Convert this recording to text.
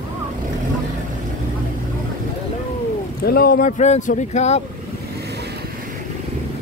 Hello, my friend. สวัสดีครับ.